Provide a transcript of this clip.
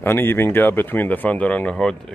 Uneven gap between the fender and the hood.